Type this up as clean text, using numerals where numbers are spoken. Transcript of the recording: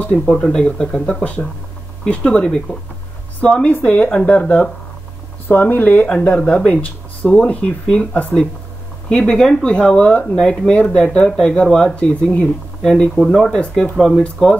Important ಆಗಿರ್ತಕ್ಕಂಥ question. ಇಷ್ಟು ಬರಿಬೇಕು. Swami lay under the bench. Soon he fell asleep. He began to have a nightmare that a tiger was chasing him and he could not escape from its cause.